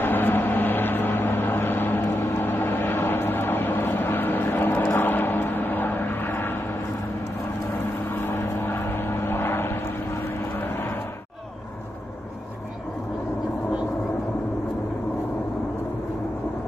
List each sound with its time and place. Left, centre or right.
0.0 s vehicle: left
8.1 s vehicle: left